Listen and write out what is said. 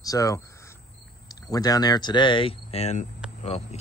So went down there today, and well, you